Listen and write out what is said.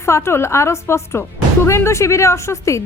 ফাটল আরও স্পষ্ট। শুভেন্দু শিবিরে অস্বস্তি।